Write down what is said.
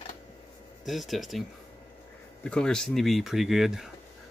This is testing. The colors seem to be pretty good.